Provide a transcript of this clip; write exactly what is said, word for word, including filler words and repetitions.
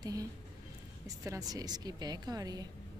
हैं। इस तरह से इसकी बैक आ रही है।